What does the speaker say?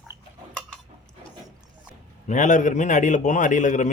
மேலே இருக்கிற மீன் அடியில் போகணும், அடியில் இருக்கிற மீன்.